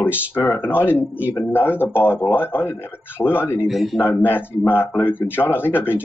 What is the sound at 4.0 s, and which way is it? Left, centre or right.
Speech, left.